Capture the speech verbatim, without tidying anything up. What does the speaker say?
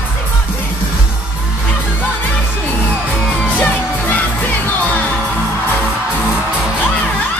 See my bitch. Amazon Ashley. Shake that big ol' ass. All right.